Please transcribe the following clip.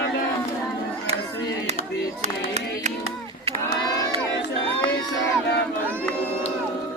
ప్రసిద్ధి చేయు ఆకాశ విశాలమందు.